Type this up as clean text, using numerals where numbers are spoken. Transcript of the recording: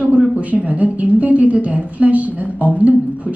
쪽을 보시면은 embedded 된 flash는 없는.